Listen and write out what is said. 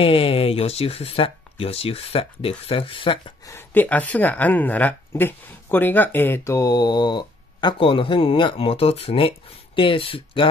吉房、吉房、で、ふさふさ。で、明日があんなら。で、これが、赤穂の糞が元常。で、すが、